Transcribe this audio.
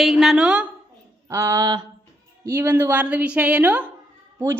ಈಗ ನಾನು ಈ ಒಂದು ವಾರದ ವಿಷಯ ಏನು? ಪೂಜಾ.